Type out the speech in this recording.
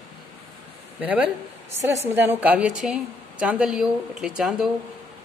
બરાબર? સરસ મજાનું કાવ્ય છે. ચાંદલિયો એટલે ચાંદો.